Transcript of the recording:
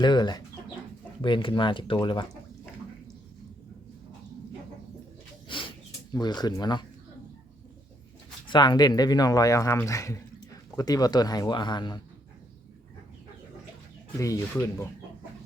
ເລີແຫຼະ ເບນขึ้นมาจักโตเลยวะ บ่ขึ้นมาเนาะ สร้างเด่นได้พี่น้อง ลอยเอาหำใส่ ปกติบ่ต้นให้หัวอาหารมัน ลีอยู่พื้นบ่